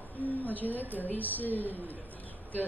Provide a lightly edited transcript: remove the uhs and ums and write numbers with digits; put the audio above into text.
嗯，我觉得蛤蜊是。